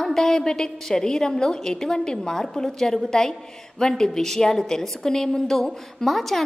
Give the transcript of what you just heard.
Diabetic శరీరంలో ఎటువంటి మార్పులు జరుగుతాయి వంటి విషయాలు తెలుసుకునే ముందు మా ఛానల్.